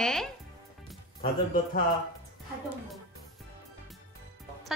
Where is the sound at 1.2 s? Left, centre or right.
Left.